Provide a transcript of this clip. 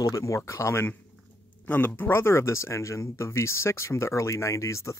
Little bit more common. On the brother of this engine, the V6 from the early 90s, the